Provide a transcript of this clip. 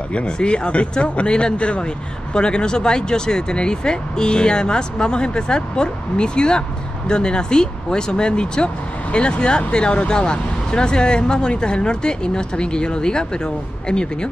Tienes. Sí, has visto una isla entera para mí. Por lo que no sepáis, yo soy de Tenerife y además vamos a empezar por mi ciudad, donde nací, o eso me han dicho, es la ciudad de La Orotava. Es una de las ciudades más bonitas del norte y no está bien que yo lo diga, pero es mi opinión.